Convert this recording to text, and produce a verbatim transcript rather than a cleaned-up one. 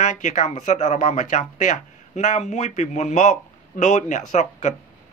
ជាកម្មសិទ្ធិរបស់ម្ចាស់ផ្ទះណាមួយពីមុនមកដូចអ្នកស្រុកគិត។